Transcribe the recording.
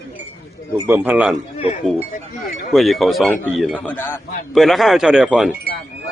ลูกเบิ่มพันล้านตัวผู้ ควายสิเข้า 2 ปีแล้วครับ เปิดราคาเท่าใดพ่อนี่